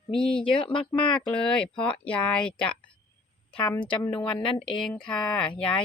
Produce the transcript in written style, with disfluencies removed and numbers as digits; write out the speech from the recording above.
มีเยอะมากๆเลย เพราะยายจะ ทำจำนวนนั่นเองค่ะยาย